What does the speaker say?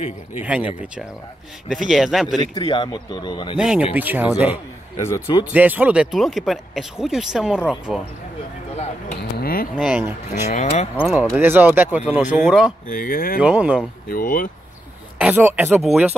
Igen. Menj a picsába. De figyelj, ez nem törik. Ez egy triál motorról van egyébként. Menj a picsába, de... Ez a cucc. De ez hallod, de tulajdonképpen ez hogy össze van rakva? Menj a picsába. Hallod, ez a Decathlonos óra. Igen. Jól mondom? Jól. Ez a bólya.